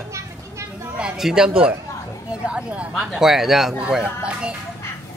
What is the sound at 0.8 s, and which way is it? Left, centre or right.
Speech, centre.